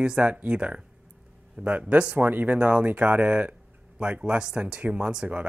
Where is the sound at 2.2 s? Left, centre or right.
Right.